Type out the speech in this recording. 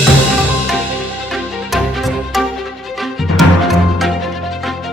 (no speech)